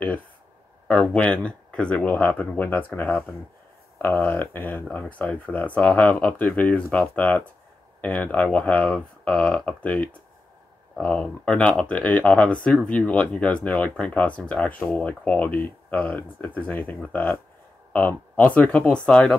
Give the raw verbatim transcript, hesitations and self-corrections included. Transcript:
If, or when, because it will happen, when that's gonna happen. Uh, and I'm excited for that. So I'll have update videos about that, and I will have, uh, update, um, or not update, I'll have a suit review letting you guys know, like, Print Costumes' actual, like, quality, uh, if there's anything with that. Um, also, a couple of side